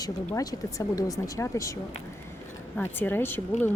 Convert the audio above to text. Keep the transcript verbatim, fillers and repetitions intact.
Що ви бачите, це буде означати, що а, ці речі були в